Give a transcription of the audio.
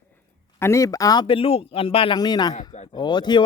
อันนี้เอาเป็นลูกอันบ้านหลังนี้นะ จ้าจ้า โอ้ที่